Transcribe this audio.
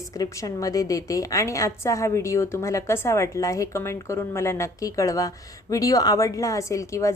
डिस्क्रिप्शनमध्ये देते. आणि आजचा हा व्हिडिओ तुम्हाला कसा वाटला हे कमेंट करून मला नक्की कळवा. व्हिडिओ आवडला असेल किंवा